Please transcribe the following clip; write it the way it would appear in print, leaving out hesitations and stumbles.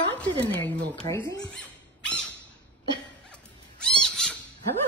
Dropped it in there, you little crazy. Hello.